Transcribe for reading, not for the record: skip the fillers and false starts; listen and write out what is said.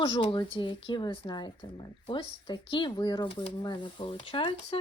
Жолуді, які ви знаєте в мене. Ось такі вироби в мене получаються.